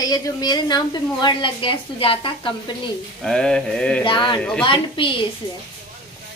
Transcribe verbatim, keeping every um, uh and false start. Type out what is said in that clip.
ये जो मेरे नाम पे मोहर लग गया, Sujata company brand one piece.